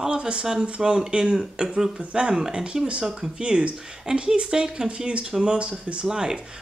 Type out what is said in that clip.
All of a sudden thrown in a group with them, and he was so confused, and he stayed confused for most of his life.